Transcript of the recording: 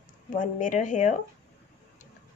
1 mirror here.